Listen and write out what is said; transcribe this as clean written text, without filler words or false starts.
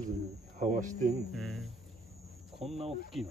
ずに這わしてんの。こんな大きいの。